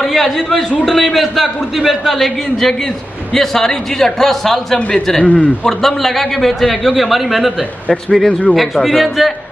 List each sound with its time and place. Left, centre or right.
0.0 s a man's voice: centre
5.2 s a man's voice: left
5.7 s a man's voice: centre
8.3 s speech: left
8.5 s a man's voice: centre